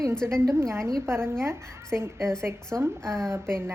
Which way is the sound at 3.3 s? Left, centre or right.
Right.